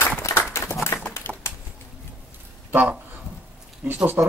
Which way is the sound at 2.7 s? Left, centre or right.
Right.